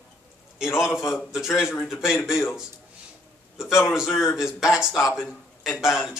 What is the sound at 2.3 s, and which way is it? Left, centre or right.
Speech, left.